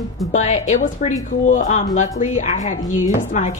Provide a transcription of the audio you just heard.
But it was pretty cool. Luckily, I had used my